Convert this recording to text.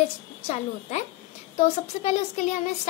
चालू होता है। तो सबसे पहले उसके लिए हमें।